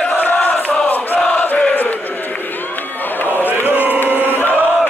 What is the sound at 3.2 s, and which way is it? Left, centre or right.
Chant, left.